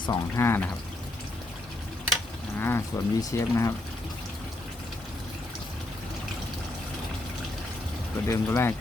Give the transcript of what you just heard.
25 นะครับ ส่วน V shape นะครับ ตัวเดิมตัวแรก